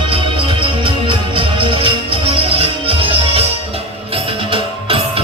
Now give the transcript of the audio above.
(no speech)